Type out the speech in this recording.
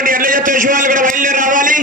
ఎడ్ల జత యజమానులు కూడా బయలుదేరి రావాలి.